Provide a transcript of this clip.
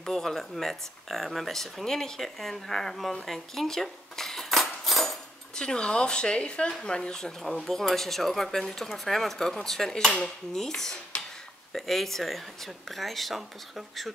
Borrelen met mijn beste vriendinnetje en haar man en kindje. Het is nu 6:30, maar Niels is net nog allemaal borrelnootjes en zo. Maar ik ben nu toch maar voor hem aan het koken, want Sven is er nog niet. We eten iets met prijsstampot, geloof ik. Zoet.